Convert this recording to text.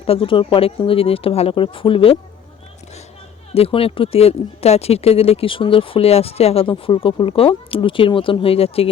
একটা দুটোর পরে কিন্তু জিনিসটা ভালো করে ফুলবে। দেখুন একটু তেলটা ছিটকে দিলে কি সুন্দর ফুলে আসছে, একদম ফুলকো ফুলকো লুচির মতন হয়ে যাচ্ছে।